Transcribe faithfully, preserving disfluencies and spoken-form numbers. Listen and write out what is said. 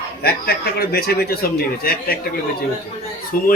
একটা একটা করে বেছে বেছে সব নিয়ে গেছে, একটা একটা করে বেছে বেছে সময়।